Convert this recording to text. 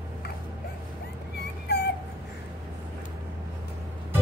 (no speech)